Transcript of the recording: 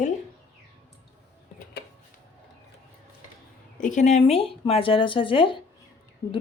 এখানে আমি মাঝারা সাইজের।